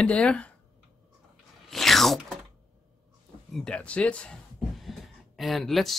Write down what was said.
In there. That's it. And let's